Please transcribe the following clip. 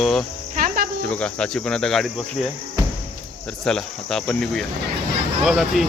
थांब बाबू. ते बघा, साची पण आता गाडीत बसली आहे. तर चला, आता आपण निघूया. हो साची.